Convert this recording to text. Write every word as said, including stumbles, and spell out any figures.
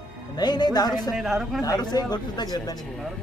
नाही नाही दारू नाही, दारू कोणी दारू से घोट सुद्धा घेत नाही.